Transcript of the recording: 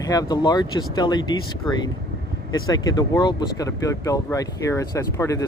Have the largest LED screen. It's like in the world was going to be built right here. It's as part of this.